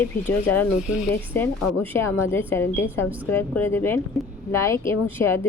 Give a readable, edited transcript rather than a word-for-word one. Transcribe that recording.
Video যারা নতুন দেখছেন অবশ্যই আমাদের চ্যানেলটি সাবস্ক্রাইব করে দেবেন, লাইক এবং শেয়ার।